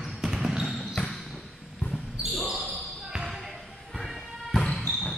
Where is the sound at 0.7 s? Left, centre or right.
Centre.